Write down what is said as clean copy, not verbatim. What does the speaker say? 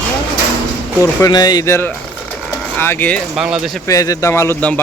কোরবানি ঈদের আগে বাংলাদেশে পেঁয়াজের দাম, আলুর দাম।